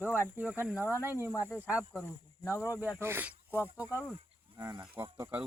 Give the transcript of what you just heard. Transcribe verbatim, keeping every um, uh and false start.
જો વાટતી વખત નવા નહીં ને એ માટે સાફ કરું છું. નવરો બેઠો કોક તો કરું ને. ના ના, કોક તો કરવું.